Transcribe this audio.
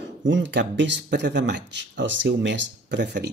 Un capvespre de maig, el seu mes preferit.